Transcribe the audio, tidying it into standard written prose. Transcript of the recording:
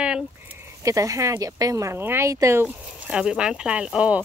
គេត្រូវហាលរយៈពេលប្រហែលថ្ងៃទៅវាបានផ្លែល្អ។